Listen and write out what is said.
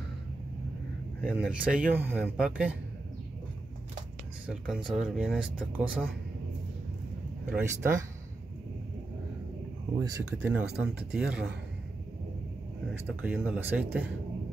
En el sello, el empaque. Se alcanza a ver bien esta cosa. Pero ahí está. Uy, sí que tiene bastante tierra. Ahí está cayendo el aceite.